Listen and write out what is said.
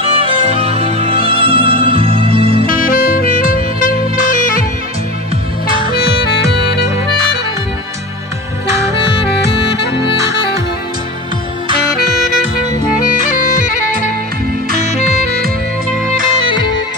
(no speech)